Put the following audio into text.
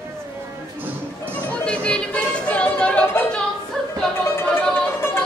O didilmiş canlara, bu cansız qaranlara.